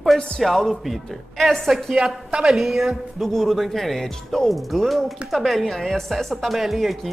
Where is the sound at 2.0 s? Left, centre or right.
Centre.